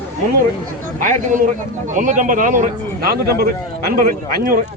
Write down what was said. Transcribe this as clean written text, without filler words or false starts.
300, 1300, 350, 400, 450, 50, 500.